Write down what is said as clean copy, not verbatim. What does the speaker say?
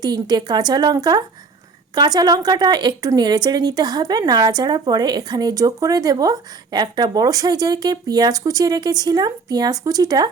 3টে কাঁচা লঙ্কা। কাঁচা লঙ্কাটা একটু নেড়ে চেড়ে নিতে হবে। নাড়াচাড়ার পরে এখানে যোগ করে দেব একটা বড় সাইজেরকে পেঁয়াজ কুচিয়ে রেখেছিলাম, পেঁয়াজ কুচিটা।